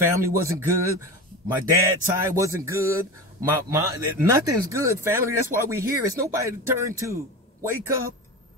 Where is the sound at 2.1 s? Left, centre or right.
Centre.